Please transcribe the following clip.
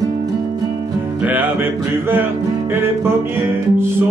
L'herbe est plus verte et les pommiers sont